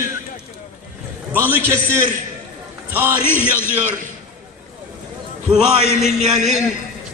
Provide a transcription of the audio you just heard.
Balıkesir tarih yazıyor. Kuvayi Milliye'nin.